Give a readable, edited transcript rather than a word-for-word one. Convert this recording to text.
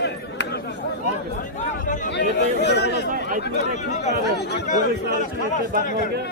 Ertaga xudo xohlasa aytib o'tay, ko'p muxlislar uchun ertaga Baxmalga.